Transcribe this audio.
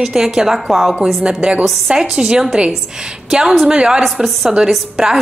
Gente tem aqui a da Qualcomm Snapdragon 7 Gen 3, que é um dos melhores processadores para